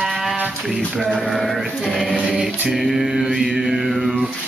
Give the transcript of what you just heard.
Happy birthday to you.